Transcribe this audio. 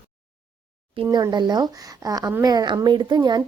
പിന്നെ ഉണ്ടല്ലോ, അമ്മയെടുത്ത് ഞാൻ.